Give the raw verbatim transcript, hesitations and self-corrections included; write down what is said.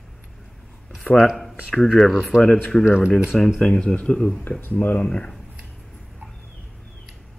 Flat screwdriver, flathead screwdriver, do the same thing as this. Ooh, got some mud on there.